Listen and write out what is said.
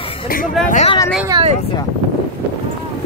¡Feliz cumpleaños! ¡Ahí va la niña, ve!